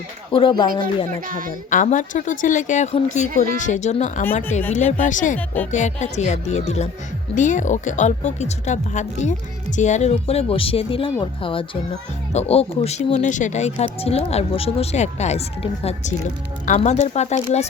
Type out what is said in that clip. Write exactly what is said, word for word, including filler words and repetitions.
পুরো বাঙালিয়ানা খাবার। আমার ছোট ছেলেকে এখন কি করি, সেজন্য আমার টেবিলের পাশে ওকে একটা চেয়ার দিয়ে দিলাম, দিয়ে ওকে অল্প কিছুটা ভাত দিয়ে চেয়ারের উপরে বসিয়ে দিলাম ওর খাওয়ার জন্য। তো ও খুশি মনে সেটাই খাচ্ছিল আর বসে বসে একটা আইসক্রিম খাচ্ছিল। আমাদের পাতা গ্লাস।